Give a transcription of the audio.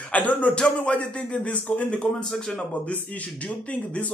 I don't know. Tell me what you think in the comment section about this issue. Do you think this